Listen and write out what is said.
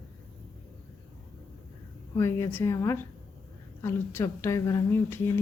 হয়ে গেছে আমার আলুর চপটা, এবার আমি উঠিয়ে।